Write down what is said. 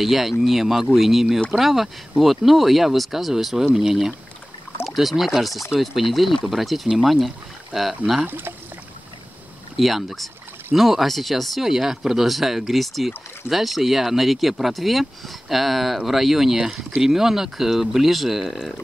Я не могу и не имею права, вот, но я высказываю свое мнение. То есть, мне кажется, стоит в понедельник обратить внимание на Яндекс. Ну, а сейчас все, я продолжаю грести дальше. Я на реке Протве, в районе Кременок, ближе.